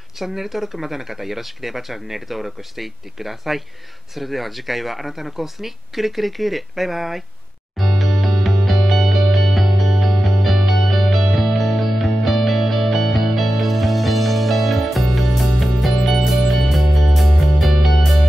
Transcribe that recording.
チャンネル登録まだの方、よろしければチャンネル登録していってください。それでは次回はあなたのコースにくるくるくる。バイバイ。